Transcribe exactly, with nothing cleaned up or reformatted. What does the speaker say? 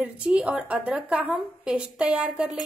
मिर्ची और अदरक का हम पेस्ट तैयार कर लेंगे।